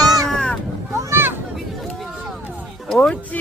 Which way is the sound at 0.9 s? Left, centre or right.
Right.